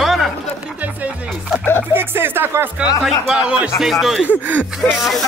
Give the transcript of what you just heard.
Pergunta 36 aí. Por que que você está com as calças igual hoje, vocês dois?